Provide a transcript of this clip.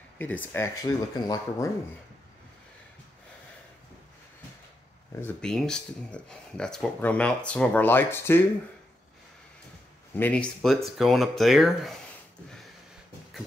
It is actually looking like a room. There's a beam. That's what we're gonna mount some of our lights to. Mini splits going up there.